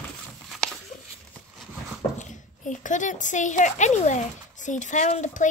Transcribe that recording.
He couldn't see her anywhere. She'd found a place.